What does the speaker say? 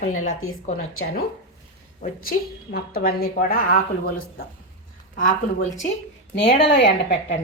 ఇలా తీసుకొని వచ్చాను. వచ్చి మొత్తం అన్నీ కూడా ఆకులు ఒలుస్తాం. ఆకులు ఒలిచి నీడలో ఎండపెట్టండి.